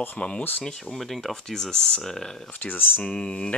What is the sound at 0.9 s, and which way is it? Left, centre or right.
Speech, centre.